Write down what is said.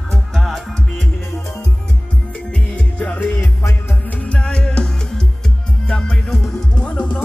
โอกาสมี พี่จะรีบไปทันใด จะไปดูดหัวนมน้